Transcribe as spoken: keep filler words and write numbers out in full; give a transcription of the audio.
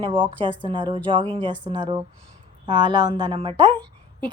Walk చేస్తున్నారు, jogging చేస్తున్నారు, అలా ఉందన్నమాట.